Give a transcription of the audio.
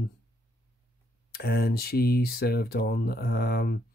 And she served on.